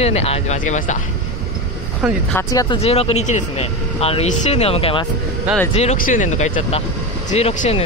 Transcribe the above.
年、あ、間違えました。本日8月16日ですね。1周年を迎えます。なんだ、16周年とか言っちゃった。16周年。